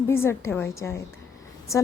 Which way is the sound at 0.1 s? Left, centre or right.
Centre.